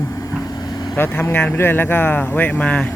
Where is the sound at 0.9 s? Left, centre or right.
Left.